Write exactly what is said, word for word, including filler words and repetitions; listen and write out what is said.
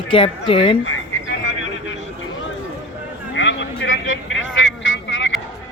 Captain.